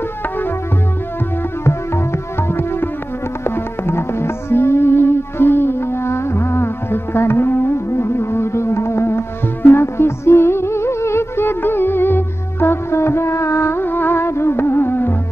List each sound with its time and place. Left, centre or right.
3.4 s music: left